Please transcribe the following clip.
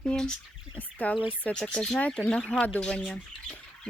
Сталося таке, знаєте, нагадування.